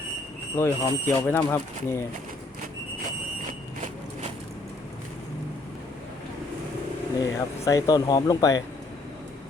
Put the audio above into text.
โรยหอมเจียวไปน้ำครับ นี่ นี่ครับใส่ต้นหอมลงไป